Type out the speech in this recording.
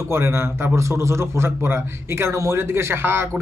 করে না, তারপর ছোট ছোট পোশাক পরা, এই কারণে মহিলার দিকে সে হা করে।